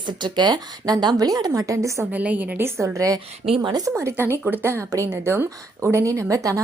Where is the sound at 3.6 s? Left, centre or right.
Right.